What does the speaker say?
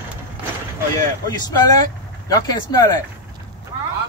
Oh yeah. Oh, you smell that? Y'all can't smell that.